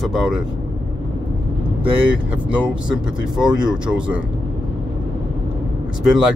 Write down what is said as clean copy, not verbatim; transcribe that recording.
About it. They have no sympathy for you, Chosen. It's been like